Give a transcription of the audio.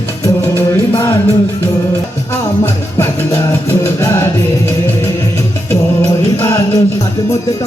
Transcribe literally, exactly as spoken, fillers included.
কই মানুষ কই আমার পাগলা ঘোড়া রে, কই মানুষ। মাঝে মধ্যে।